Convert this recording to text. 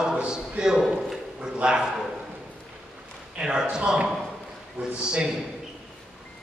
Was filled with laughter and our tongue with singing.